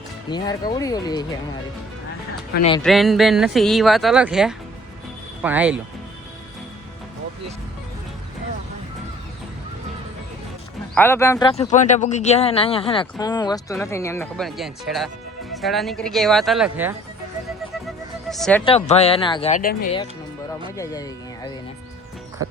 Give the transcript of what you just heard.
નિહાર કવડી ઓલી છે અમારી. અને ટ્રેન બેન નથી એ વાત અલગ છે, પણ આઈલો. હાલો ભાઈ, આમ ટ્રાફિક પોઈન્ટ પૂગી ગયા છે ને અહીંયા હે ને ઘણું વસ્તુ નથી ને એમને ખબર નથી ક્યાં છેડા છેડા નીકળી ગયા એ વાત અલગ છે. સેટઅપ ભાઈ અને આ ગાર્ડન છે એક નંબર, મજા જ આવી ગઈ આવીને.